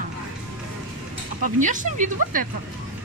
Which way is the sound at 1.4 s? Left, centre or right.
Right.